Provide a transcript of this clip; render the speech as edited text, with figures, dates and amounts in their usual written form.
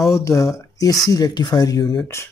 Now the AC rectifier unit.